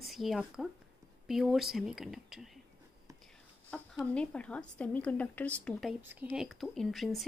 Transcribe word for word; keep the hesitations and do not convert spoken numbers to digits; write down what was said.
ये आपका pure semiconductor है। अब हमने पढ़ा semiconductors two types के हैं, एक तो इंट्रिंसिक।